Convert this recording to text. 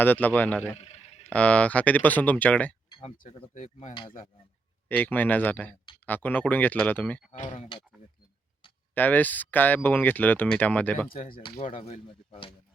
आदतला पळणार आहे. हा कधीपासून तुमच्याकडे? आमच्याकडे तर एक महिना झाला. एक महिना झाला आहे. हा कोणाकडून घेतलेला तुम्ही? औरंगाबादचा घेतलेला. त्यावेळेस काय बघून घेतलेलं तुम्ही त्यामध्ये? त्यांच्या ह्याच्यात गोडा बैलमध्ये पळालेला.